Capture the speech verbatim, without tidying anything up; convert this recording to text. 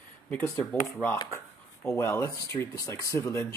Because they're both rock. Oh well, let's treat this like civil engineering.